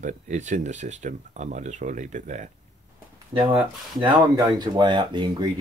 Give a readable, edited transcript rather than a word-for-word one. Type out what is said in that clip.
But it's in the system, I might as well leave it there. Now I'm going to weigh out the ingredients.